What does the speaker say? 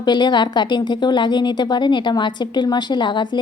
পেলে আর কাটিং থেকেও লাগিয়ে নিতে পারেন। এটা মার্চ এপ্রিল মাসে লাগালে।